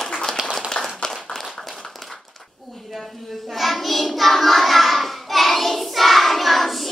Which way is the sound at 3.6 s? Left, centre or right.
Centre.